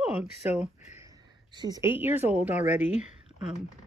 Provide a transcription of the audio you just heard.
Dog. So she's 8 years old already.